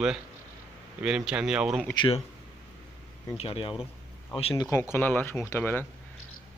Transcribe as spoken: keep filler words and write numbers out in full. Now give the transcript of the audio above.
Ve benim kendi yavrum uçuyor. Hünkar yavrum. Ama şimdi konarlar muhtemelen.